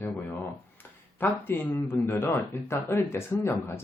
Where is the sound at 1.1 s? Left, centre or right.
Left.